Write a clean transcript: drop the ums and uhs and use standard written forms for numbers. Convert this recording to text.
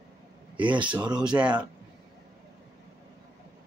Yeah, Soto's out.